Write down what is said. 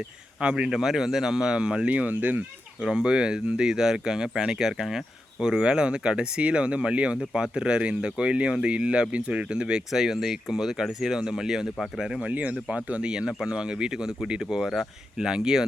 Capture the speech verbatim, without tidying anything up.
அப்படின்ற மாதிரி வந்து நம்ம மல்லியும் வந்து ரொம்பவே வந்து இதாக இருக்காங்க, பேனிக்காக இருக்காங்க. ஒரு வேளை வந்து கடைசியில் வந்து மல்லியை வந்து பார்த்துடுறாரு, இந்த கோயில்லையும் வந்து இல்லை அப்படின்னு சொல்லிட்டு வந்து வெக்ஸாகி வந்து இருக்கும்போது கடைசியில் வந்து மல்லியை வந்து பார்க்குறாரு. மல்லியை வந்து பார்த்து வந்து என்ன பண்ணுவாங்க, வீட்டுக்கு வந்து கூட்டிகிட்டு போவாரா இல்லை அங்கேயே வந்து.